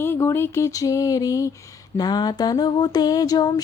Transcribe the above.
గుడికి చేరి నా తనువు తేజోం.